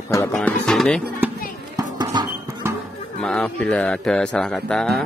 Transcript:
Lapangan di sini. Maaf bila ada salah kata.